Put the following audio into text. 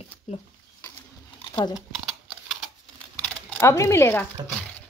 लो खा जाओ, अब नहीं मिलेगा। खत्म।